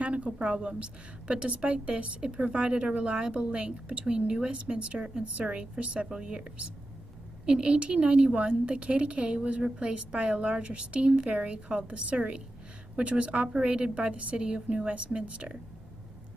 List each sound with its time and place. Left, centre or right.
0.0 s a woman's voice: right
7.4 s a woman's voice: right